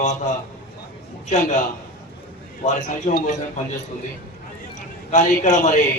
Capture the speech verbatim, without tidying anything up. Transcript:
తర్వాత ముఖ్యంగా వారి సంక్షేమం కోసమే పనిచేస్తుంది. కానీ ఇక్కడ మరి.